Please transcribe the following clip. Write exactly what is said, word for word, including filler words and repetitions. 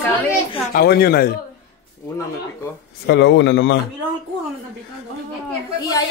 A vos ni una ahí. Una me picó. Solo una nomás. A mí los zancudos me están picando. Y